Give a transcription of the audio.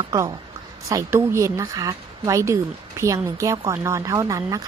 กรอกใส่ตู้เย็นนะคะ ไว้ดื่มเพียง1แก้วก่อนนอนเท่านั้นนะคะ